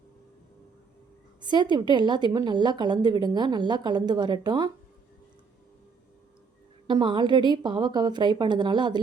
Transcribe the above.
சேர்த்து விட்டு எல்லாத்தையுமே நல்லா கலந்து விடுங்க. நல்லா கலந்து வரட்டும். நம்ம ஆல்ரெடி பாவக்காவை ஃப்ரை பண்ணதுனால அதில்.